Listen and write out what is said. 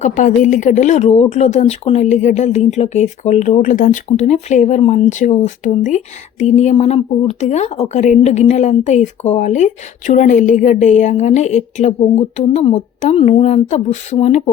ఒక 10 ఎల్లిగడ్డలు రోట్లో దంచుకున్న ఎల్లిగడ్డలు దీంట్లోకి వేసుకోవాలి. రోట్లో దంచుకుంటేనే ఫ్లేవర్ మంచిగా వస్తుంది. దీన్ని మనం పూర్తిగా ఒక 2 గిన్నెలంతా వేసుకోవాలి. చూడండి, ఎల్లిగడ్డ వేయంగానే ఎట్లా పొంగుతుందో, మొత్తం నూనె అంతా బుస్సుమని.